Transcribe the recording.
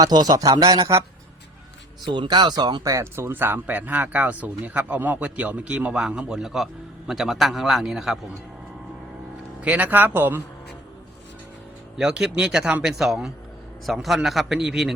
มาโทรสอบถามได้นะครับ 0928038590 นี่ครับ เอาหม้อก๋วยเตี๋ยวเมื่อกี้มาวางข้างบน แล้วก็มันจะมาตั้งข้างล่างนี้นะครับผม โอเคนะครับผม เดี๋ยวคลิปนี้จะทำเป็นสองท่อนนะครับ เป็น EP 1